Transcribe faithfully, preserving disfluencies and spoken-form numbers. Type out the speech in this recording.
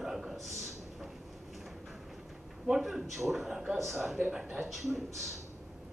Ragas. What are Jod Ragas? Are they attachments?